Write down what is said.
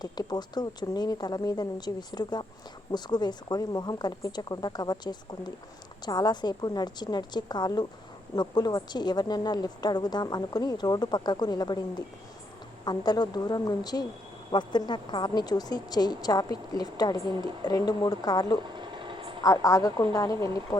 తిట్టిపోస్తూ చున్నీని తలమీద నుంచి విసురుగా ముసుగు వేసుకుని మొహం కనిపించకుండా కవర్ చేసుకుంది. చాలాసేపు నడిచి నడిచి కాళ్ళు నొప్పులు వచ్చి ఎవరినన్నా లిఫ్ట్ అడుగుదాం అనుకుని రోడ్డు పక్కకు నిలబడింది. అంతలో దూరం నుంచి వస్తున్న కార్ని చూసి చెయ్యి చాపి లిఫ్ట్ అడిగింది. రెండు మూడు కార్లు ఆగకుండానే వెళ్ళిపోయాయి.